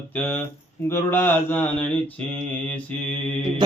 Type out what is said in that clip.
Garuda जाणणी छेयशी.